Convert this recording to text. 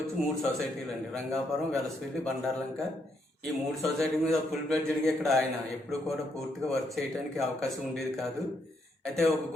వచ్చి 3 సొసైటీలు అండి, రంగాపురం, వెలసవల్లి, బండారులంక. ఈ 3 సొసైటీ మీద ఫుల్ ఫ్లెడ్జ్డ్గా ఇక్కడ ఆయన ఎప్పుడు కూడా పూర్తిగా వర్క్ చేయడానికి అవకాశం ఉండేది కాదు. అయితే ఒక